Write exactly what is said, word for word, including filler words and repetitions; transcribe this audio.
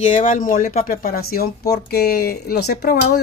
Lleva el mole para preparación, porque los he probado.